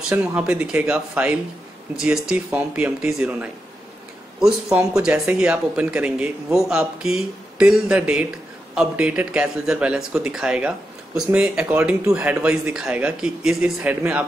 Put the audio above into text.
Option वहाँ पे दिखेगा file GST form PMT 09। उस फॉर्म को जैसे ही आप ओपन करेंगे वो आपकी till the date updated cash ledger balance को दिखाएगा। उसमें according to head wise दिखाएगा कि इस हेड में आप।